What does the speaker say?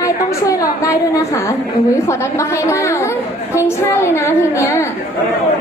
ต้องช่วยร้องได้ด้วยนะคะ อุ้ยขอดังๆ โอเคเปล่าเพลงชาติเลยนะเพลงเนี้ย